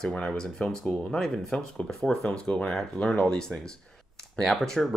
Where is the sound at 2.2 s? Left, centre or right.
Centre.